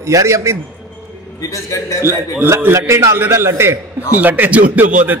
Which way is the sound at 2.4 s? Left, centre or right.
Right.